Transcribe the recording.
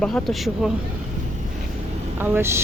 Багато чого. Але ж.